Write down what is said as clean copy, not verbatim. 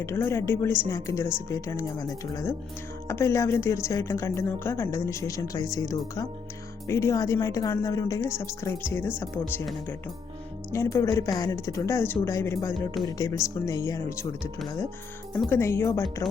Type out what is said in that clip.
ആയിട്ടുള്ള ഒരു അടിപൊളി സ്നാക്കിന്റെ റെസിപ്പി ആയിട്ടാണ് ഞാൻ വന്നിട്ടുള്ളത്. അപ്പോൾ എല്ലാവരും തീർച്ചയായിട്ടും കണ്ടു നോക്കുക. കണ്ടതിന് ശേഷം ട്രൈ ചെയ്ത് നോക്കുക. വീഡിയോ ആദ്യമായിട്ട് കാണുന്നവരുണ്ടെങ്കിൽ സബ്സ്ക്രൈബ് ചെയ്ത് സപ്പോർട്ട് ചെയ്യണം കേട്ടോ. ഞാനിപ്പോൾ ഇവിടെ ഒരു പാൻ എടുത്തിട്ടുണ്ട്. അത് ചൂടായി വരുമ്പോൾ അതിലോട്ട് 1 ടേബിൾ സ്പൂൺ നെയ്യാണ് ഒഴിച്ചു കൊടുത്തിട്ടുള്ളത്. നമുക്ക് നെയ്യോ ബട്ടറോ